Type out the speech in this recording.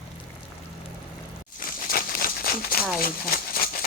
พริกไทยค่ะ